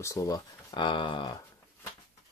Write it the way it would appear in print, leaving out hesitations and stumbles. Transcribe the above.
Doslova. A.